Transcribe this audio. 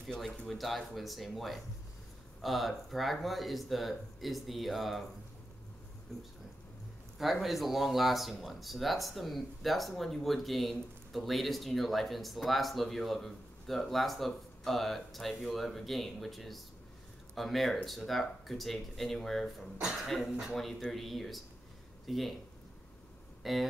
Feel like you would die for the same way. Pragma is the long-lasting one. So that's the one you would gain the latest in your life, and it's the last love you'll ever, the last love type you'll ever gain, which is a marriage. So that could take anywhere from 10, 20, 30 years to gain. And